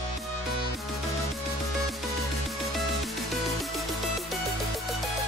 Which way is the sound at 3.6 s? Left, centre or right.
Centre.